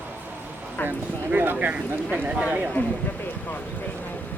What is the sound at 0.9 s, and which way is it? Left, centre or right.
Speech, right.